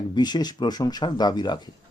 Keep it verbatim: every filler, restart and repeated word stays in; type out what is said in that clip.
বিশেষ প্রশংসার দাবি রাখে।